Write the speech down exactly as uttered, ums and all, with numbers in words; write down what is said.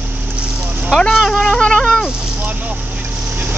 Hold on, hold on, hold on, hold on. I'm sliding off. Let me get